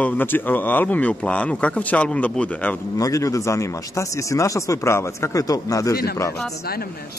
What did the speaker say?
Znači, album je u planu, kakav će album da bude? Evo, mnogi ljude zanima. Šta si, jesi našla svoj pravac? Kakav je to Nadeždin pravac? Daj nam nešto.